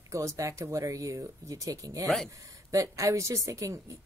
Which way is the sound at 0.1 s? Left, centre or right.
Right.